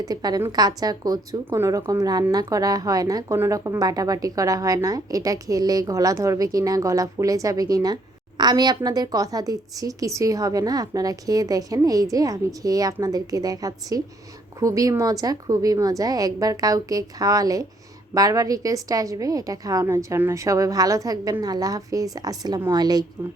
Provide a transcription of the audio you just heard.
যেতে পারেন। কাঁচা কচু কোনো রকম রান্না করা হয় না, কোনো রকম বাটাবাটি করা হয় না। এটা খেলে গলা ধরবে কি না, গলা ফুলে যাবে কি না, আমি আপনাদের কথা দিচ্ছি কিছুই হবে না, আপনারা খেয়ে দেখেন। এই যে আমি খেয়ে আপনাদেরকে দেখাচ্ছি, খুবই মজা, খুবই মজা। একবার কাউকে খাওয়ালে বারবার রিকোয়েস্ট আসবে এটা খাওয়ানোর জন্য। সবাই ভালো থাকবেন, আল্লাহ হাফিজ, আসসালামু আলাইকুম।